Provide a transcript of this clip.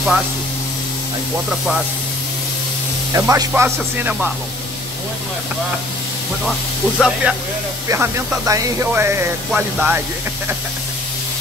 Fácil. Aí encontra fácil. É mais fácil assim, né, Marlon? Muito mais fácil. Usar ferramenta da Einhell é qualidade.